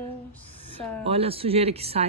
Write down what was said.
Olha a sujeira que sai.